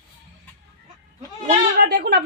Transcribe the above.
বন্ধুরা দেখুন।